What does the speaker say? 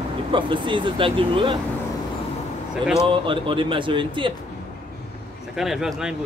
The prophecies is like the ruler. You know, or the measuring tape. Second Ezra 9.